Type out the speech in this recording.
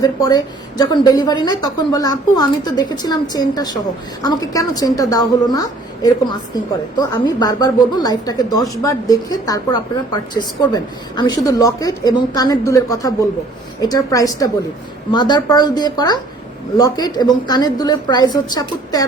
পরে যখন ডেলিভারি নেয় তখন বলে, আপু আমি তো দেখেছিলাম চেনটা সহ, আমাকে কেন চেনটা দেওয়া হলো না, এরকম আস্কিং করে। তো আমি বারবার বলবো লাইভটাকে 10 বার দেখে তারপর আপনারা পারচেস করবেন। আমি শুধু লকেট এবং কানের দুলের কথা বলবো, এটার প্রাইসটা বলি। মাদার পার্ল দিয়ে করা লকেট এবং কানের দুলের প্রাইস হচ্ছে আপু।